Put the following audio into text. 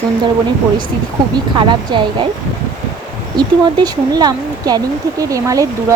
সুন্দরবনের পরিস্থিতি খুবই খারাপ জায়গায়। ইতিমধ্যে শুনলাম ক্যানিং থেকে রেমালের দূরত্ব।